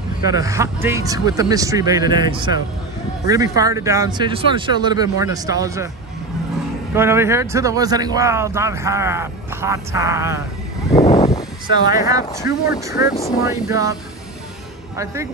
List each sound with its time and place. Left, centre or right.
0.3 s speech: centre
7.0 s speech: centre
10.9 s a sound: centre
11.8 s speech: centre